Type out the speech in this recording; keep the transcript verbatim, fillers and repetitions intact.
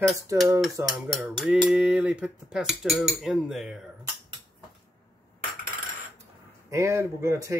Pesto, so I'm gonna really put the pesto in there. And we're gonna take